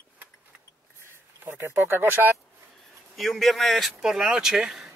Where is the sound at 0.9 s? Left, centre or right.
Right.